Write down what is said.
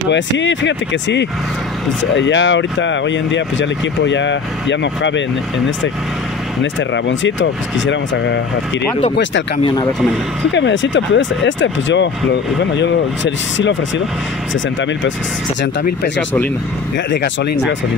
Pues sí, fíjate que sí. Pues ya ahorita, hoy en día, pues ya el equipo ya no cabe en este raboncito, pues quisiéramos adquirir. ¿Cuánto cuesta el camión? A ver, comenta. Un camioncito, pues pues yo sí lo he ofrecido, 60,000 pesos. 60,000 pesos. Es gasolina. De gasolina. Es gasolina.